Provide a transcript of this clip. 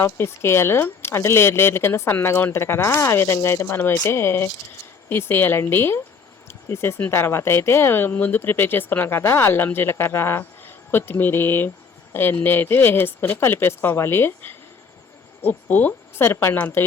పిసికేయాలి. అంటే లేరు లేర్ల కింద సన్నగా ఉంటుంది కదా, ఆ విధంగా అయితే మనమైతే తీసేయాలండి. తీసేసిన తర్వాత అయితే ముందు ప్రిపేర్ చేసుకున్నాం కదా అల్లం, జీలకర్ర, కొత్తిమీర అవన్నీ అయితే వేసేసుకుని కలిపేసుకోవాలి. ఉప్పు సరిపడినంత.